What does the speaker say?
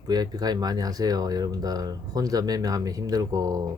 VIP 가입 많이 하세요. 여러분들 혼자 매매하면 힘들고.